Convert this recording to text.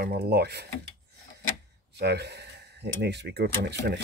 In my life, so it needs to be good when it's finished.